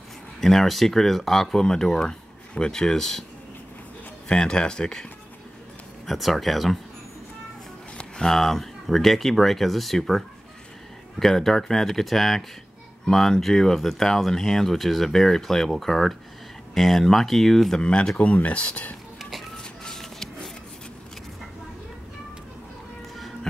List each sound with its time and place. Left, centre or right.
0.4 s speech: centre
4.3 s speech: centre
6.0 s speech: centre
8.0 s speech: centre
17.8 s speech: left
19.5 s a sound: centre